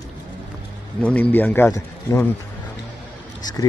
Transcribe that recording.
Non imbiancate, non scrivete.